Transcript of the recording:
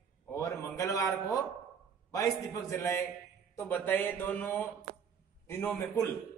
और मंगलवार को 22 दीपक जलाए, तो बताइए दोनों दिनों में कुल।